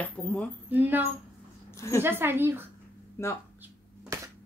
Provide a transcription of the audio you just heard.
Pour moi? Non. Déjà, c'est un livre. Non.